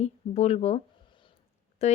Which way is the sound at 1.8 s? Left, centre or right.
Left.